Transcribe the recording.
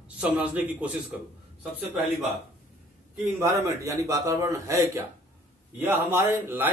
समझने की कोशिश करो। सबसे पहली बात कि इन्वायरमेंट यानी वातावरण है क्या। यह हमारे लाइफ।